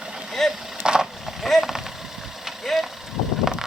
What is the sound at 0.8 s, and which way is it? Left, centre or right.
Vehicle, centre.